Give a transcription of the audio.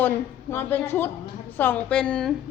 นอนเป็นชุดส่องเป็น